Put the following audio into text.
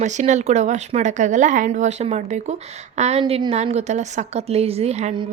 ಮಷಿನಲ್ಲಿ ಕೂಡ ವಾಶ್ ಮಾಡೋಕ್ಕಾಗಲ್ಲ, hand wash ಮಾಡಬೇಕು. ಆ್ಯಂಡ್ ಇನ್ನು ನಾನು ಗೊತ್ತಲ್ಲ, ಸಖತ್ ಲೇಜಿ ಹ್ಯಾಂಡ್.